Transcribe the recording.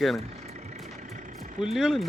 പുല്ലുകളുണ്ട്.